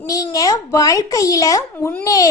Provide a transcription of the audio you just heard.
நீங்க வாழ்க்கையில முன்னேற.